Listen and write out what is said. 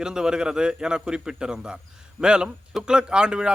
இருந்து வருகிறது என குறிப்பிட்டிருந்தார். மேலும் துக்ளக் ஆண்டு விழா.